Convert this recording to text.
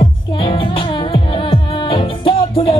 Talk to them.